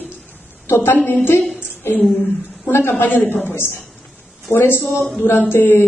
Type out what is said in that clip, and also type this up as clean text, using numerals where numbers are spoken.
Totalmente en una campaña de propuesta. Por eso, durante